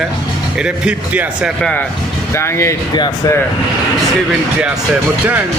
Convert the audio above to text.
এটা 50 আছে, একটা ডাঙে 80 আছে, 70 আছে, বুঝছেন?